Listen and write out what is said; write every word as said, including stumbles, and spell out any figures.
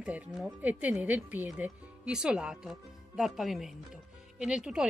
Interno e tenere il piede isolato dal pavimento. E nel tutorial